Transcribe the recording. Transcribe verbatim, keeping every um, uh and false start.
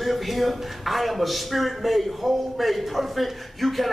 Live here. I am a spirit made whole, made perfect. You cannot.